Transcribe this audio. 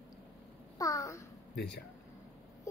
パ。電車。